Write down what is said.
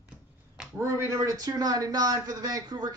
Ruby number to 299 for the Vancouver